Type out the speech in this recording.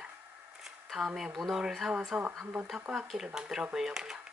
다음에 문어를 사와서 한번 타코야끼를 만들어 보려고요.